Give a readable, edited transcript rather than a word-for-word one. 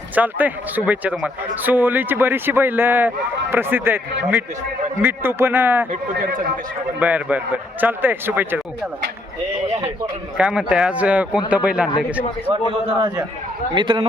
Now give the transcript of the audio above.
चालतंय, शुभेच्छा तुम्हाला. सोलीची बरीचशी बैल प्रसिद्ध आहेत. मिट्टू पण. बर बर बर चालतंय, शुभेच्छा. काय म्हणताय, आज कोणतं बैल आणलंय कसं मित्रांनो?